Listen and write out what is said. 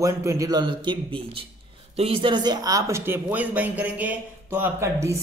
$120 के बीच। तो इस तरह से आप step wise buying करेंगे तो आपका।